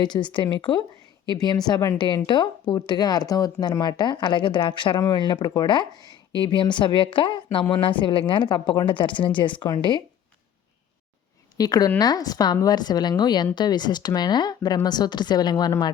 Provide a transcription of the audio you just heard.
చూస్తే మీకు ఈ భీమసభ అంటే ఏంటో పూర్తిగా అర్థమవుతుందనమాట. అలాగే ద్రాక్షారామం వెళ్ళినప్పుడు కూడా ఈ భీమసభ యొక్క నమూనా శివలింగాన్ని తప్పకుండా దర్శనం చేసుకోండి. ఇక్కడున్న స్వామివారి శివలింగం ఎంతో విశిష్టమైన బ్రహ్మసూత్ర శివలింగం అన్నమాట.